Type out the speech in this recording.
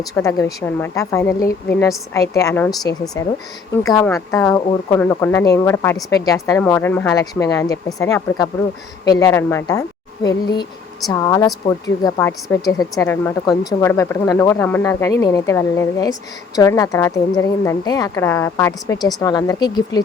మెచ్చుకోదగ్గ విషయం అనమాట. Finally winners అయితే అనౌన్స్ చేసేసారు. ఇంకా మా అత్త ఊరుకొని ఉండకుండా నేను కూడా పార్టిసిపేట్ చేస్తాను మోడర్న్ మహాలక్ష్మిగా అని చెప్పేసి అని అప్పటికప్పుడు వెళ్ళారనమాట. వెళ్ళి చాలా స్పోర్టివ్గా పార్టిసిపేట్ చేసి వచ్చారనమాట. కొంచెం కూడా భయపడకుండా నన్ను కూడా రమ్మన్నారు కానీ నేనైతే వెళ్ళలేదు గైస్. చూడండి, ఆ తర్వాత ఏం జరిగిందంటే అక్కడ పార్టిసిపేట్ చేసిన వాళ్ళందరికీ గిఫ్ట్లు.